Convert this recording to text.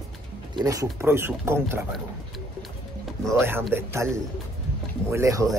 Tiene sus pros y sus contras, pero no dejan de estar muy lejos de